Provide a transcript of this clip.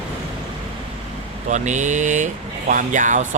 ตัวนี้ความยาว